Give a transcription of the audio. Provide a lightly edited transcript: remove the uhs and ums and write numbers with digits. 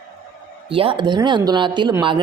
या धरणे आंदोलनातील मागण्या.